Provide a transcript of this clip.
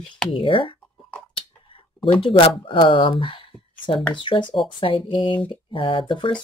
Here, I'm going to grab some Distress Oxide ink. The first